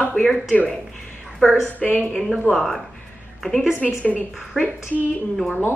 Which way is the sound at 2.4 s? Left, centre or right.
Centre.